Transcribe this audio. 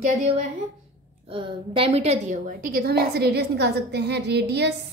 क्या दिया हुआ है, डायमीटर दिया हुआ है, ठीक है। तो हम यहाँ से रेडियस निकाल सकते हैं। रेडियस।